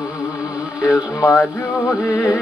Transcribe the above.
'Tis my duty.